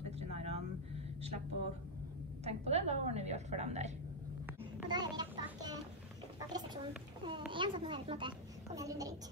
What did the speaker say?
Veterinærene slipper å tenke på det, da ordner vi alt for dem der. Og da er vi rett bak resepsjonen igjen, så at nå er vi på en måte kommet en runde rundt.